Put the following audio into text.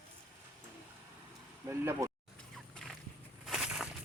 മെല്ലെ.